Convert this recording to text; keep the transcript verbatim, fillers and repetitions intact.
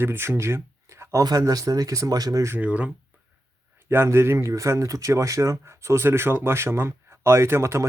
Bir düşüneceğim. Ama fen derslerine kesin başlamayı düşünüyorum. Yani dediğim gibi fenle Türkçe'ye başlarım. Sosyale şu an başlamam. A Y T matematik.